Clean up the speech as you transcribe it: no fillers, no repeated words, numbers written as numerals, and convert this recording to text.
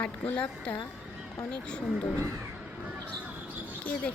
কাঠগোলাপটা অনেক সুন্দর। কে?